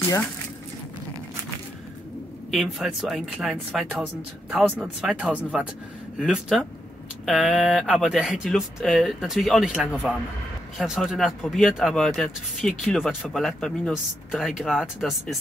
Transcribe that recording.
Hier ebenfalls so einen kleinen 2000, 1000 und 2000 Watt Lüfter. Aber der hält die Luft natürlich auch nicht lange warm. Ich habe es heute Nacht probiert, aber der hat 4 Kilowatt verballert bei minus 3 Grad. Das ist